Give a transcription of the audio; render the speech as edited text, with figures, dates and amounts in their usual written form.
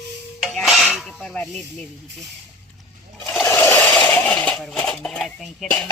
ત્યાં કે પરવાર લઈ જ લેવી કે પરવાર વાત કંઈ ખેતરમાં.